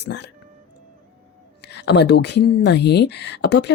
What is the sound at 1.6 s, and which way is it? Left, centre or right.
Speech, left.